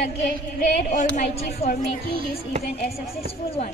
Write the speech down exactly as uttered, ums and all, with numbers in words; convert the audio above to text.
The great Almighty for making this event a successful one.